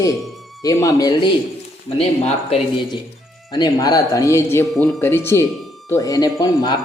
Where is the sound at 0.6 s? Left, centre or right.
Centre.